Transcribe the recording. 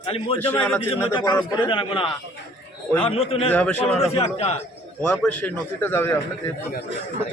সীমানা চিহ্নিত করার পরে ওই যেভাবে সীমানা হলো, হওয়ার পরে সেই নথিটা যাবে আপনার।